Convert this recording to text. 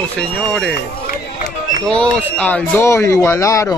Señores, 2-2 igualaron.